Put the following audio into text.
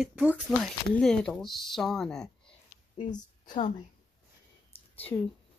It looks like little Shauna is coming to.